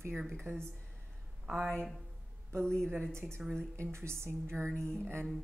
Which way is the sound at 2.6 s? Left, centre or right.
Centre.